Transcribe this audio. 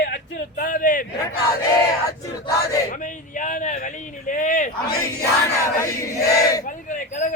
அச்சுறுத்தாதே, அமைதியான வழியினிலே பல்கலைக்கழக.